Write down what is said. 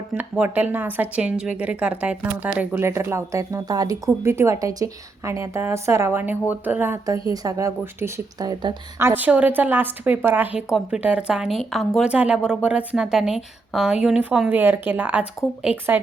Bottle ना असा change वगैरे करता येत नव्हता, रेग्युलेटर लावता येत नव्हता. आधी खूप भीती वाटायची आणि आता सरावाने होत राहतं, हे सगळ्या गोष्टी शिकता येतात. आज शौर्यचा लास्ट पेपर आहे कॉम्प्युटरचा आणि आंघोळ झाल्याबरोबरच ना त्याने युनिफॉर्म वेअर केला. आज खूप एक्सायटेड.